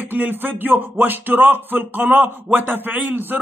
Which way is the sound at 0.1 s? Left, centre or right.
Right.